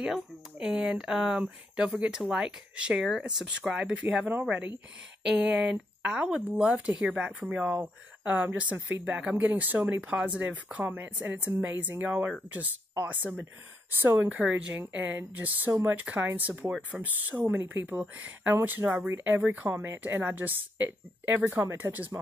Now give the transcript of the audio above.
And don't forget to like, share, subscribe if you haven't already. And I would love to hear back from y'all, just some feedback. I'm getting so many positive comments, and it's amazing. Y'all are just awesome and so encouraging, and just so much kind support from so many people. And I want you to know I read every comment, and every comment touches my